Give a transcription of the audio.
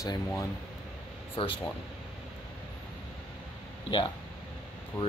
Same one. First one. Yeah.